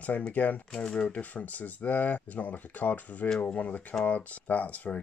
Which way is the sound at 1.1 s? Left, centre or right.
Left.